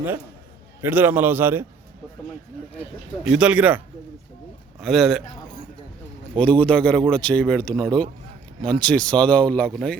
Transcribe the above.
పెడదురా మళ్ళీ ఒకసారి యువతలకిరా. అదే అదే పొదుగు దగ్గర కూడా చేయి పెడుతున్నాడు. మంచి సాదావులు లాకున్నాయి.